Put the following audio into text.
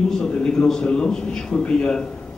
Use of the lignocellulose, which could be a